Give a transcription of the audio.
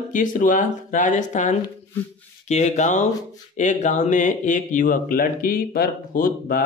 की शुरुआत राजस्थान के एक गांव में एक युवक लड़की पर भूत।